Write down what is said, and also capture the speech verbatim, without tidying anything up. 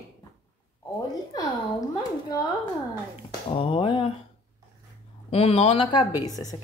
Olha, oh my God. Olha. Um nó na cabeça. Esse aqui.